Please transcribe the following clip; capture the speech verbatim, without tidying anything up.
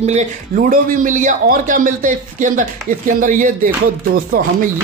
मिल गई, लूडो भी मिल गया। और क्या मिलता है इसके अंदर? इसके अंदर ये देखो दोस्तों, हमें।